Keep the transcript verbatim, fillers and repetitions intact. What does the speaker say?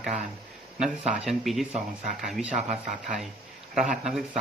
การ นักศึกษาชั้นปีที่ สอง สาขาวิชาภาษาไทย รหัสนักศึกษา